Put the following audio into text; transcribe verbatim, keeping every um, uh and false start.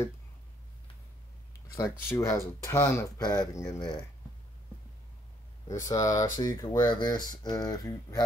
Looks like the shoe has a ton of padding in there. This, uh, I see you could wear this uh, if you have.